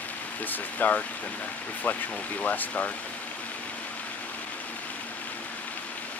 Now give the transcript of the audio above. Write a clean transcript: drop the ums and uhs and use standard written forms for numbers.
If this is dark, then the reflection will be less dark.